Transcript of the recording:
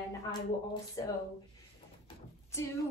And I will also do